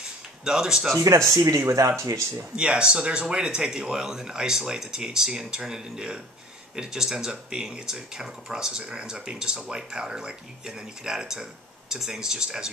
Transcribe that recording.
The other stuff. So you can have CBD without THC. Yeah, so there's a way to take the oil and then isolate the THC and turn it into, it just ends up being, it's a chemical process. It ends up being just a white powder, and then you could add it to things just as you.